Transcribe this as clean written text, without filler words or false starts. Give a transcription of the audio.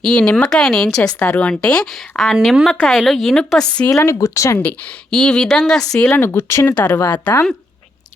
ఈ నిమ్మకాయని ఏం చేస్తారు అంటే ఆ నిమ్మకాయలో ఇనుప శీలని గుచ్చండి. ఈ విధంగా శీలను గుచ్చిన తర్వాత.